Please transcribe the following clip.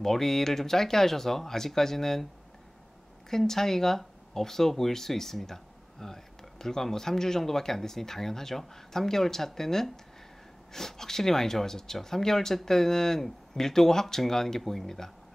머리를 좀 짧게 하셔서 아직까지는 큰 차이가 없어 보일 수 있습니다. 불과 뭐 3주 정도밖에 안 됐으니 당연하죠. 3개월 차 때는 확실히 많이 좋아졌죠. 3개월째 때는 밀도가 확 증가하는 게 보입니다.